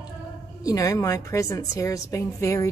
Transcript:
You know, my presence here has been very